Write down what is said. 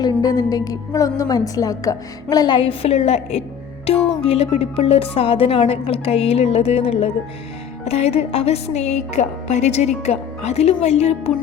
ഉണ്ടെന്നുണ്ടെങ്കിൽ നിങ്ങളൊന്ന് മനസ്സിലാക്കുക, നിങ്ങളെ ലൈഫിലുള്ള ഏറ്റവും വിലപിടിപ്പുള്ള ഒരു സാധനമാണ് നിങ്ങളെ കയ്യിലുള്ളത് എന്നുള്ളത്. അതായത് അവ സ്നേഹിക്കുക, പരിചരിക്കുക, അതിലും വലിയൊരു പുണ്യം.